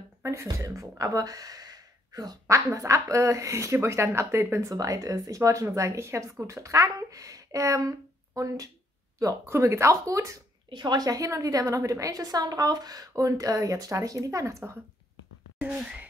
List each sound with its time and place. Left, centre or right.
0.2 s a woman's voice: right
0.7 s speech: right
2.4 s a woman's voice: right
9.5 s a woman's voice: right
10.7 s a woman's voice: right